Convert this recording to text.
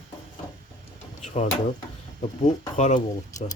Çıxardıq. Bu xarab olubdur.